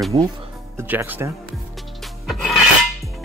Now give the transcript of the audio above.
Remove the jack stand.